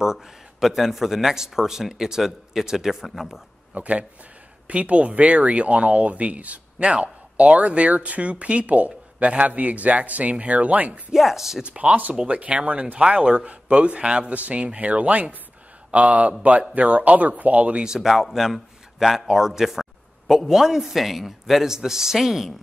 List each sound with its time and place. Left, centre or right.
0.0 s a man's voice: centre
3.7 s speech: right
11.1 s a man's voice: centre
11.6 s speech: right
17.8 s a man's voice: centre